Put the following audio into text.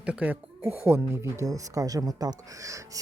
Таке як кухонний відділ, скажімо так.